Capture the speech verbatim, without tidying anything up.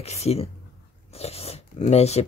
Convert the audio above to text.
Exceed. Mais j'ai